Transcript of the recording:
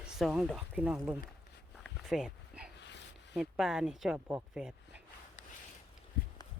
สองดอกพี่น้องเบิ่ง แฝด เห็ดป่านี่ชอบออกแฝด